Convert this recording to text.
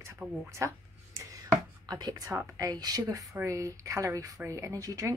Picked up a water. I picked up a sugar-free, calorie-free energy drink.